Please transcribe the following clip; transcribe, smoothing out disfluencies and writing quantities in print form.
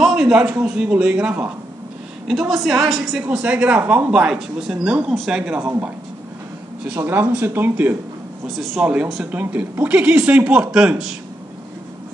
Unidade que eu consigo ler e gravar. Então você acha que você consegue gravar um byte. Você não consegue gravar um byte. Você só grava um setor inteiro. Você só lê um setor inteiro. Por que que isso é importante?